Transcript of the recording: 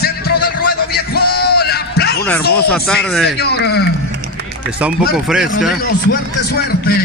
Centro del ruedo, viejo. Una hermosa tarde. Está un poco fresca. Suerte, suerte.